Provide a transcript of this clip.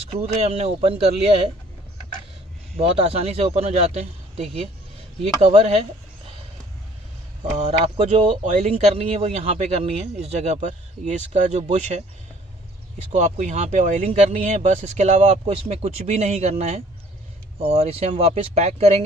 Screw थे हमने open कर लिया है, बहुत आसानी से ओपन हो जाते हैं। देखिए ये कवर है और आपको जो ऑयलिंग करनी है वो यहाँ पे करनी है, इस जगह पर। ये इसका जो बुश है इसको आपको यहाँ पे ऑयलिंग करनी है बस, इसके अलावा आपको इसमें कुछ भी नहीं करना है। और इसे हम वापस पैक करेंगे।